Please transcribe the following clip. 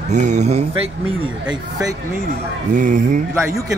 Fake media. They fake media. Like, you can.